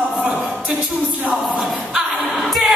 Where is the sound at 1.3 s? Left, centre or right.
Centre.